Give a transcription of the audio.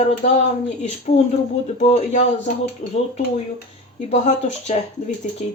Стародавні, і шпундру буду, бо я заготую, і багато ще. Дивіться, який.